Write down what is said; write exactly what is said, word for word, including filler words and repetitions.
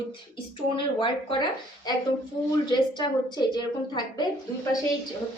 স্টোনের ওয়ার্ক করা। একদম ফুল ড্রেসটা হচ্ছে যেরকম থাকবে, দুই পাশেই।